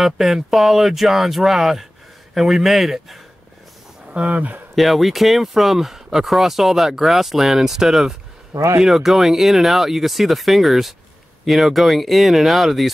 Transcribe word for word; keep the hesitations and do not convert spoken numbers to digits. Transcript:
Up and followed John's route, and we made it. Um, Yeah, we came from across all that grassland instead of, right. you know, going in and out. You can see the fingers, you know, going in and out of these.